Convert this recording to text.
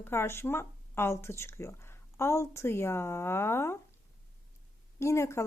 Karşıma? 6 çıkıyor. 6'ya yine kalan.